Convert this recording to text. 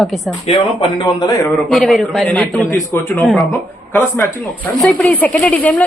Okay sir. కేవలం 1220 రూపాయలు. 20 రూపాయలు ఎనీ టూ మాత్రమే. తీసుకోవచ్చు, no problem. Colours matching ఒకసారి. సో ఇప్పుడు ఈ సెకండ్ డిజైన్ లో.